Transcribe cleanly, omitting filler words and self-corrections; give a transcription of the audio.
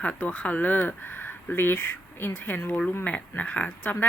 ค่ะตัว Color Rich Intense Volume Matte นะคะจำได้